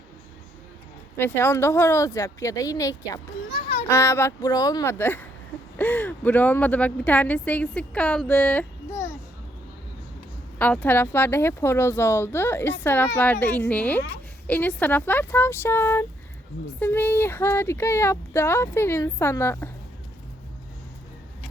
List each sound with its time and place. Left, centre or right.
1.1 s speech: centre
10.6 s speech: centre